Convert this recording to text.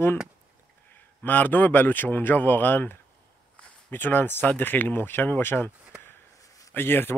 اون مردم بلوچ اونجا واقعا می‌تونن سد خیلی محکمی باشن. اگه ارتباط.